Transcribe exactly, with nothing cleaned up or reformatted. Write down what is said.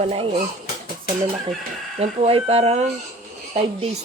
Na eh. Sa lalaki. Yan po ay parang five days.